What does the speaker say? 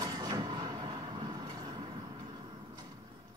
(no speech)